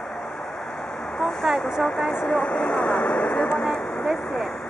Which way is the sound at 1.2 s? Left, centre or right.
Centre.